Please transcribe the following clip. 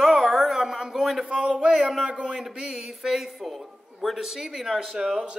Are I'm going to fall away. I'm not going to be faithful. We're deceiving ourselves.